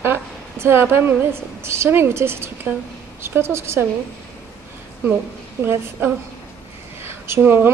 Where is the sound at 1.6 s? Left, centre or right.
Right.